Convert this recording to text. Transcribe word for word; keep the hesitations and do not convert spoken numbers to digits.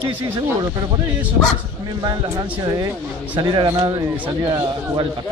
Sí, sí, seguro, pero por ahí eso también va en las ansias de salir a ganar y salir a jugar el partido.